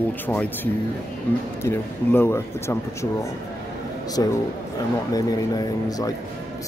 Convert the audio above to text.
Will try to, lower the temperature of. So I'm not naming any names. Like.